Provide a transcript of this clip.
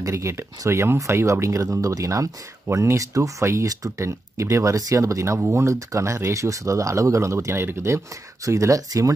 Aggregate. So M5 அப்படிங்கிறது வந்து பார்த்திங்கன்னா 1:5:10 இப்படியே வரிசையாக வந்து பார்த்திங்கன்னா ஒவ்வொன்றுக்கான ரேஷியோஸ், அதாவது அளவுகள் வந்து பார்த்திங்கன்னா இருக்குது. ஸோ இதில் சிமெண்ட்.